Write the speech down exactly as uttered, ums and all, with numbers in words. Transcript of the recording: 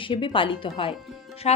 হিসেবে পালিত হয়।